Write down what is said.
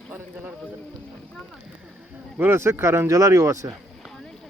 Karıncalar vızır. Burası karıncalar yuvası.